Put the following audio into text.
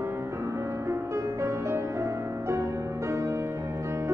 (no speech)